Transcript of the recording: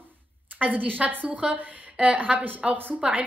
Also die Schatzsuche habe ich auch super einfach.